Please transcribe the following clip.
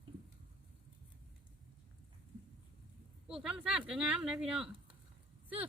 ปลูกธรรมชาติก็งามนะพี่น้อง ซื้อ